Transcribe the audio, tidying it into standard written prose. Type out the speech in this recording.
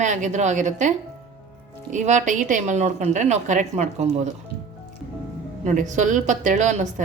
ಆಗಿದ್ರೂ ಆಗಿರುತ್ತೆ. ಇವಾಗ ಈ ಟೈಮಲ್ಲಿ ನೋಡಿಕೊಂಡ್ರೆ ನಾವು ಕರೆಕ್ಟ್ ಮಾಡ್ಕೊಬೋದು. ನೋಡಿ, ಸ್ವಲ್ಪ ತೆಳು ಅನ್ನಿಸ್ತಾ.